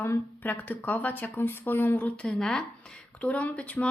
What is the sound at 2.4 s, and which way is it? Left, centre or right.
Speech, centre.